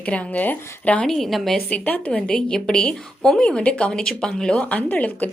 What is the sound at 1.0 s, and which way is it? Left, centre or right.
Speech, centre.